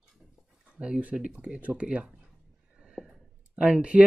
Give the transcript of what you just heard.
You said okay, it's okay, yeah. And here